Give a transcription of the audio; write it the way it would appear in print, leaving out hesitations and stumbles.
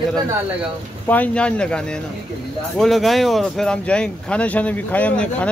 5 नान लगाने हैं ना, वो लगाएं और फिर हम जाएं, खाना शाना भी खाएं। हमने खाना।